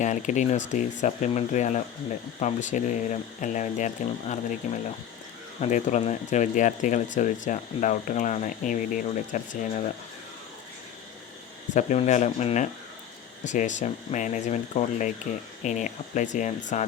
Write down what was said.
Calicut university supplementary allotment publish ചെയ്ത വിവരം എല്ലാ വിദ്യാർത്ഥികളും അറിഞ്ഞിരിക്കുമല്ലോ. അതേ തുടർന്ന് ചില വിദ്യാർത്ഥികൾ ചോദിച്ച ഡൗട്ടുകളാണ് ഈ വീഡിയോയിലൂടെ ചർച്ച ചെയ്യുന്നത്. സപ്ലിമെന്ററി അലോട്ട്മെൻറ്റിന് ശേഷം മാനേജ്മെൻറ്റ് കോട്ടയിലേക്ക് ഇനി അപ്ലൈ ചെയ്യാൻ സാധിക്കും.